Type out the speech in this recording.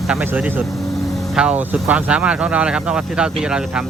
ทำให้สวยที่สุด เท่าสุดความสามารถของเราเลยครับนอกจากที่เท่าที่เราจะทำ